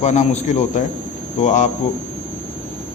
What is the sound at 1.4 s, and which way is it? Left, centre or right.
Speech, left.